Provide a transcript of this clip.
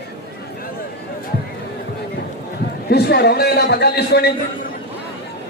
తీసుకో రమణయ్య, పగ్గాలు తీసుకోండి.